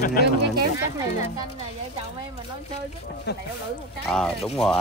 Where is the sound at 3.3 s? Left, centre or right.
Left.